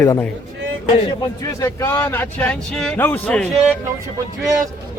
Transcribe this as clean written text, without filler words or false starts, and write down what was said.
नाही. 825, 51, 880, 900. 901, 925.